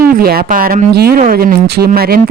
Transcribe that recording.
వ్యాపారం ఈ రోజు నుంచి మరింత